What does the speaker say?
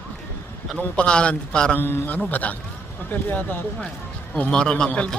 Anong pangalan? Parang ano ba ta? Hotel yata. O, maramang hotel.